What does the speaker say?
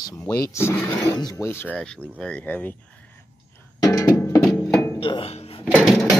Some weights. These weights are actually very heavy. Ugh.